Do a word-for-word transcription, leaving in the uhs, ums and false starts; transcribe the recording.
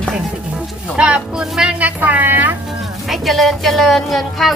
ขอบคุณมากนะคะ ให้เจริญเจริญเงินเข้า